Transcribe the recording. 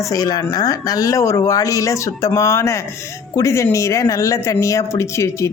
செய்யலான்னா, நல்ல ஒரு வாளியில் சுத்தமான குடி தண்ணீரை நல்ல தண்ணியாக பிடிச்சி வச்சுட்டு.